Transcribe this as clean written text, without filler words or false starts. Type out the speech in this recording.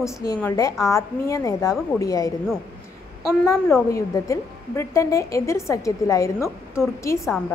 മുസ്ലിങ്ങളുടെ ആത്മീയ നേതാവ് കൂടിയായിരുന്നു. ഒന്നാം ലോകയുദ്ധത്തിൽ ബ്രിട്ടന്റെ എതിർ സഖ്യത്തിലായിരുന്നു തുർക്കി സാമ്രാജ്യം.